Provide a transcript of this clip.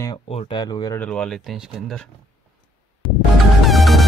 और टाइल वगैरह डलवा लेते हैं इसके अंदर।